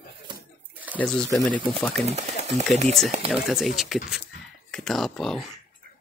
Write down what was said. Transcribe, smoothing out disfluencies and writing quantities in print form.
Le-ați văzut pe mele cum fac în cădiță. Ia uitați aici câtă apă au.